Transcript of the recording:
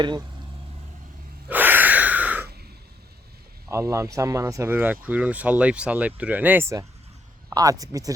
Allah'ım sen bana sabır ver. Kuyruğunu sallayıp sallayıp duruyor. Neyse. Artık bitir.